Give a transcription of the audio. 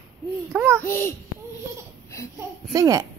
Come on. Sing it.